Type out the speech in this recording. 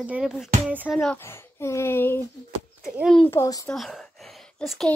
Vedere perché sono in un posto. Lo.